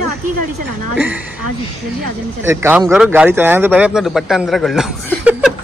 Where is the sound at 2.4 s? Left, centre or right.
Centre.